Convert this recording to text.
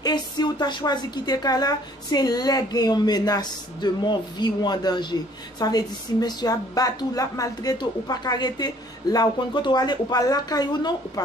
E si ou ta chwazi kite kay la, se lè gen yon menas de mò, vi ou an danje. Sa vle di si mesye ap bat ou, l ap maltrete w, ou pa ka rete, la ou konn kote w ale, ou pa al lakay ou non, ou pa.